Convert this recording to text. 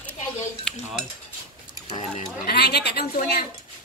Thôi. Hai anh em. Anh hai cái chặt trong chua nha.